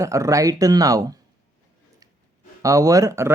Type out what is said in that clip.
Right now, our.